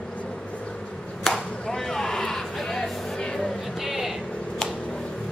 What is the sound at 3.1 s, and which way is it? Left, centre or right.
Vehicle, centre.